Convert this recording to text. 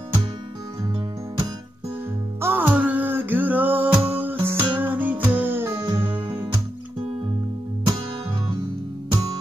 On a good old sunny day.